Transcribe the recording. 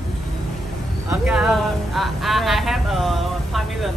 Okay, I have a 5 million.